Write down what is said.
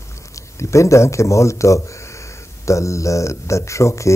Dipende anche molto da ciò che